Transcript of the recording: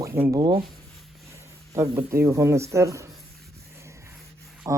Кухні було, так би ти його не стер.